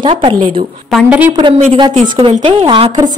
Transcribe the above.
పర్లేదు. పండరీపురం మీదుగా తీసుకువెళ్తే ఆఖరి.